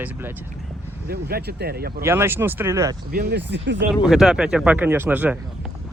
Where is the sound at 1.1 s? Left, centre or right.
Right.